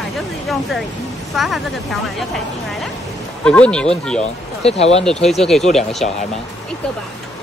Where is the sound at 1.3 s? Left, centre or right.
Centre.